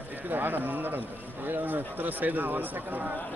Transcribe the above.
ఆడ ముందర ఉంటుంది. సైడ్.